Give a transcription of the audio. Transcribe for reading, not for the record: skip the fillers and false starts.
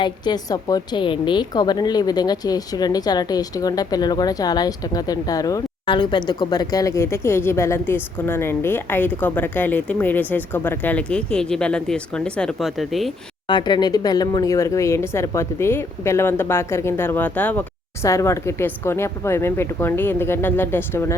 Like చేసి support చేయండి. కొబ్బరి ఈ విధంగా చేసి చూడండి, చాలా టేస్టీగా ఉంటాయి. పిల్లలు కూడా చాలా ఇష్టంగా తింటారు. 4 పెద్ద కొబ్బరికాయలకి అయితే కేజీ బెల్లం తీసుకున్నానండి. 5 కొబ్బరికాయలు అయితే మీడియం సైజ్ కొబ్బరికాయలకి కేజీ బెల్లం తీసుకోండి, సరిపోతుంది. వాటర్ అనేది బెల్లం మునిగే వరకు వేయండి, సరిపోతుంది. బెల్లం అంతా బాగా కరిగిన తర్వాత ఒకసారి వడకెట్టేసుకొని అప్పుడు పొయ్యి మీద పెట్టుకోండి. ఎందుకంటే అందులో డస్ట్.